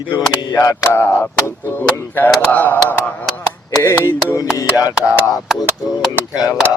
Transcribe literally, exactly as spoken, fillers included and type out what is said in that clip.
দুনিয়াটা পুতুল খেলা, এই দুনিয়াটা পুতুল খেলা।